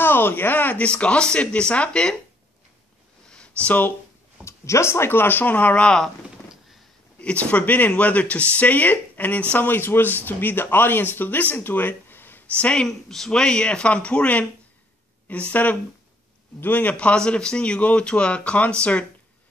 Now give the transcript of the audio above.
Yeah, this gossip, this happened. So, just like Lashon Hara, it's forbidden whether to say it, and in some ways worse to be the audience to listen to it. Same way, if on Purim, instead of doing a positive thing, you go to a concert.